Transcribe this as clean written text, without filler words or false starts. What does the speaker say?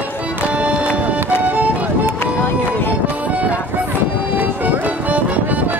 I like your hands.